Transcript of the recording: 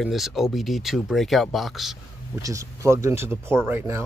In this OBD2 breakout box, which is plugged into the port right now.